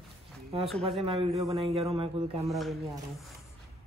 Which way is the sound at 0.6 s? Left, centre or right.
Centre.